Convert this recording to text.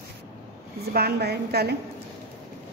ज़बान बाहर निकालें।